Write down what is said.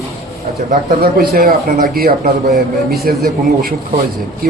আচ্ছা, ডাক্তাররা কইছে আপনার নাকি আপনার মিসেস যে কোনো ওষুধ খাওয়াইছে, কি?